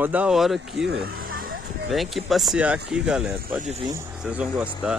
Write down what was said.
Mó da hora aqui, velho. Vem aqui passear aqui, galera. Pode vir, vocês vão gostar.